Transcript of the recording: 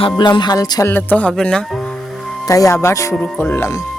ভাবলাম হাল ছাড়লে তো হবে না, তাই আবার শুরু করলাম।